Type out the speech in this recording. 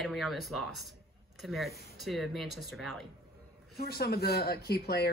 And we almost lost to Manchester Valley. Who are some of the key players?